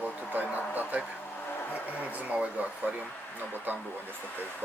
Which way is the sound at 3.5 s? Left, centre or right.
Right.